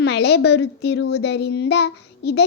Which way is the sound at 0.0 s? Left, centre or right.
Left.